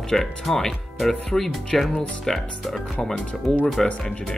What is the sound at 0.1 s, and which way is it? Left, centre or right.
Speech, centre.